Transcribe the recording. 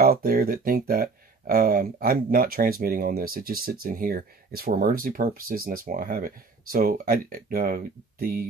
Out there that think that I'm not transmitting on this. It just sits in here. It's for emergency purposes, and that's why I have it. So the